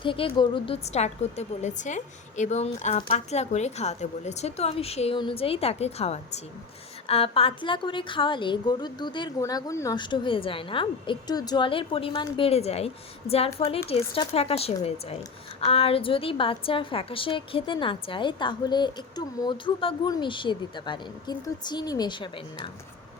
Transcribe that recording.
থেকে গরুর দুধ স্টার্ট করতে বলেছে এবং পাতলা করে খাওয়াতে বলেছে, তো আমি সেই অনুযায়ী তাকে খাওয়াচ্ছি। পাতলা করে খাওয়ালে গরুর দুধের গুণাগুণ নষ্ট হয়ে যায় না, একটু জলের পরিমাণ বেড়ে যায়, যার ফলে টেস্টটা ফ্যাকাশে হয়ে যায়। আর যদি বাচ্চা ফ্যাকাশে খেতে না চায় তাহলে একটু মধু বা গুড় মিশিয়ে দিতে পারেন, কিন্তু চিনি মেশাবেন না।